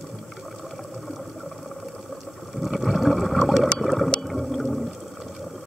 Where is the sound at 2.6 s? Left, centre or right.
Centre.